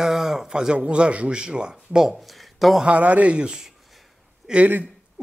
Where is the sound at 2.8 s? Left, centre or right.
Right.